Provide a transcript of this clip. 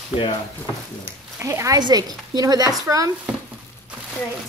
Yeah. Hey, Isaac, you know who that's from? Right.